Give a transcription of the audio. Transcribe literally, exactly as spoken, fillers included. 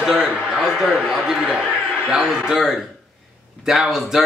Dirty. That was dirty. I'll give you that. That was dirty. That was dirty.